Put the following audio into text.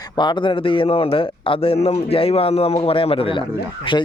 പാട്ടത്തിനെടുത്ത് ചെയ്യുന്നതുകൊണ്ട് അതെന്നും ജൈവമാണെന്ന് നമുക്ക് പറയാൻ പറ്റത്തില്ല. പക്ഷേ.